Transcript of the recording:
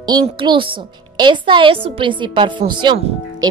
Incluso, esta es su principal función.